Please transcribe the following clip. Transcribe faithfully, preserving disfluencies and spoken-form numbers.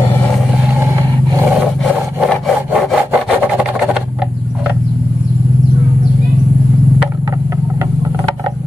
(no speech)